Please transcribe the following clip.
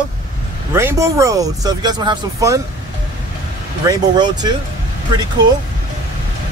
Rainbow Road. So if you guys want to have some fun, Rainbow Road too. Pretty cool.